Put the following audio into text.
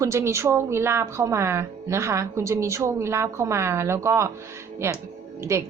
คุณจะมีโชคมีลาภเข้ามานะคะ คุณจะมีโชคมีลาภเข้ามา แล้วก็เนี่ยเด็ก